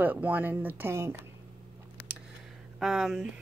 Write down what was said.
Put one in the tank.